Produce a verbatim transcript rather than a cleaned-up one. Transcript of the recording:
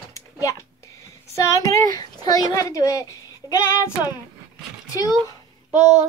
Yeah. So I'm gonna tell you how to do it. You're gonna add some two bowls.